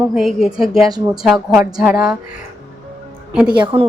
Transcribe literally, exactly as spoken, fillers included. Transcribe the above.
হয়ে গিয়েছে, গ্যাস মোছা, ঘর ঝাড়া, এদিকে এখন।